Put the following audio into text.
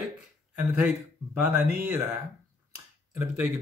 En het heet Bananeira. En dat betekent